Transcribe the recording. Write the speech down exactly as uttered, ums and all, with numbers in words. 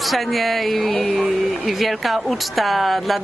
I, i wielka uczta dla